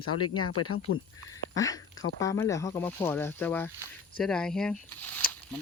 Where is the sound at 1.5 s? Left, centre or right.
Centre.